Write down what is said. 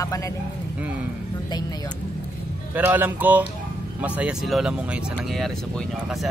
Na din yun eh. Nung time na yon. Pero alam ko, masaya si lola mo ngayon sa nangyayari sa buhay niyo. Kasi